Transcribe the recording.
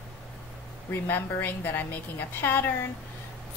Remembering that I'm making a pattern.